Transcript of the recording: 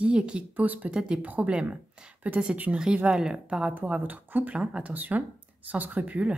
Et qui pose peut-être des problèmes. Peut-être c'est une rivale par rapport à votre couple, hein, attention, sans scrupule.